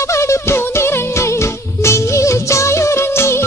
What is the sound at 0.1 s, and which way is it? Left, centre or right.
Music, left.